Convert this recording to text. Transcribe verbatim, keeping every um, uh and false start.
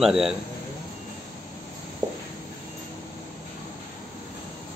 Yani.